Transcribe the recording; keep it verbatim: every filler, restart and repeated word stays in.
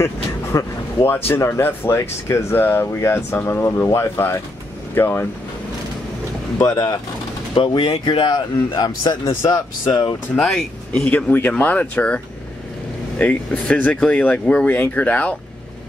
Watching our Netflix because uh, we got some unlimited Wi-Fi going. But uh, but we anchored out, and I'm setting this up so tonight he can, we can monitor physically like where we anchored out.